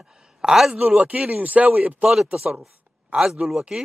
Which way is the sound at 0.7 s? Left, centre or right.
Right.